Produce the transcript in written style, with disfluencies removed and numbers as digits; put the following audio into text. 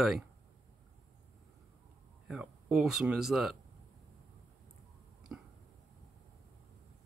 How awesome is that?